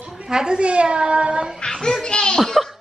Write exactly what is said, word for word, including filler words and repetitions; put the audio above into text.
받으세요. 받으세요.